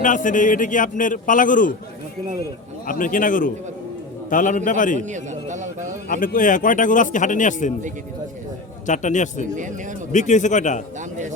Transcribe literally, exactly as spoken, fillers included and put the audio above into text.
আছেন, এটা কি আপনার পালা গরু? আপনার কেনা গরু? তাহলে আপনি ব্যাপারী। আপনি ক- এ, কয়টা গরু আজকে হাটে নিয়ে আসছেন? চারটা নিয়ে আসছেন। বিক্রি হয়েছে কয়টা?